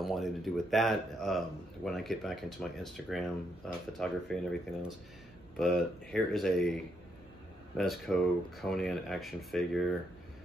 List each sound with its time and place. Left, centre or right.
0.0 s speech: centre
7.7 s speech: centre